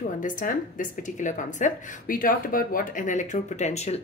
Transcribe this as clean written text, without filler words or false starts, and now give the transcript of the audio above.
To understand this particular concept, we talked about what an electrode potential